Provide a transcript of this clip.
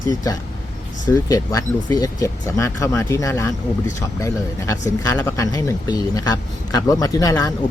ที่จะ ซื้อเกจวัด Lufi X7 สามารถเข้ามาที่หน้าร้าน OBD Shop ได้เลยนะครับ สินค้ารับประกันให้ 1 ปีนะครับ ขับรถมาที่หน้าร้าน